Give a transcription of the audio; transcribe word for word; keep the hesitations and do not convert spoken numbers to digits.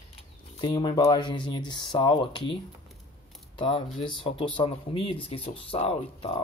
Tem uma embalagenzinha de sal aqui, tá? Às vezes faltou sal na comida, esqueceu o sal e tal.